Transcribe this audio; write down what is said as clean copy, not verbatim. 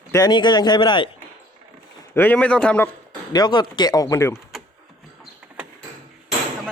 แต่อันนี้ก็ยังใช้ไม่ได้ เออยังไม่ต้องทำหรอก เดี๋ยวก็แกะออกเหมือนเดิม